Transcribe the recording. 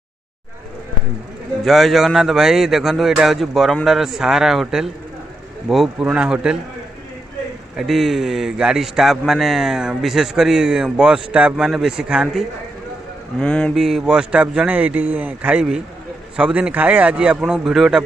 ଜୟ ଜଗନ୍ନାଥ ଭାଇ। ଦେଖନ୍ତୁ, ଏଇଟା ହେଉଛି ବରମୁଣ୍ଡାର ସାହାରା ହୋଟେଲ, ବହୁ ପୁରୁଣା ହୋଟେଲ। ଏଠି ଗାଡ଼ି ଷ୍ଟାଫ୍ ମାନେ, ବିଶେଷ କରି ବସ୍ ଷ୍ଟାଫ୍ ମାନେ ବେଶୀ ଖାଆନ୍ତି। ମୁଁ ବି ବସ୍ ଷ୍ଟାଫ୍ ଜଣେ, ଏଇଠି ଖାଇବି, ସବୁଦିନ ଖାଏ। ଆଜି ଆପଣଙ୍କୁ ଭିଡ଼ିଓଟା।